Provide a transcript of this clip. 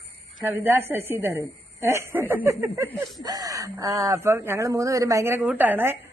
കവിത ശശിധരൻ. അപ്പം ഞങ്ങൾ മൂന്നുപേരും ഭയങ്കര കൂട്ടാണ്.